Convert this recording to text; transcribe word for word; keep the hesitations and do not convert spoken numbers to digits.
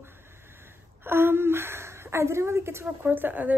Um, I didn't really get to record the other.